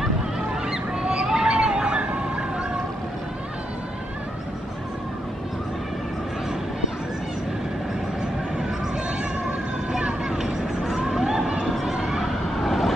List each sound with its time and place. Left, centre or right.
0.7 s a sound: right
10.3 s vehicle: centre
11.7 s run: centre
12.2 s vehicle: centre